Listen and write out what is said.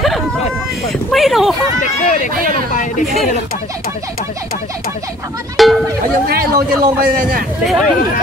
ไม่รู้ เด็กดื้อเด็กดื้อลงไปเด็กดื้อลงไป เขายังไม่ให้ลงจะลงไปเลยเนี่ย